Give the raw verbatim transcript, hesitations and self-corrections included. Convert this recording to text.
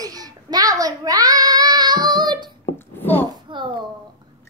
That was round four. Four.